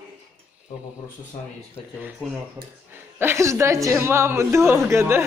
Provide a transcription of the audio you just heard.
Папа просто сам есть хотел и понял, что... Ждать маму долго, да?